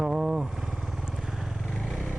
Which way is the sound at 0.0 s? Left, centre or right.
Centre.